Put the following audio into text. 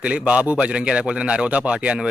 ബാബു ബജ്രംഗി അതേപോലെ തന്നെ നരോദ പാട്ടിയ എന്നിവർ.